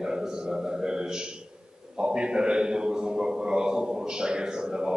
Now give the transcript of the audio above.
Közelednek el, és ha Péterrel együtt dolgozunk, akkor az otthonosság érzete.